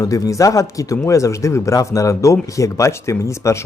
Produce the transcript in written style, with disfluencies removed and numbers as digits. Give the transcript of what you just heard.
Дивні загадки, тому я завжди вибрав на рандом, і, як бачите, мені з першого.